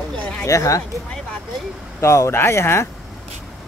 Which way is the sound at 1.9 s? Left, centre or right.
Left.